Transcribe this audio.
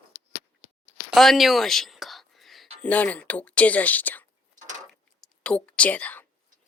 안녕하신가. 나는 독재자 시장. 독재다.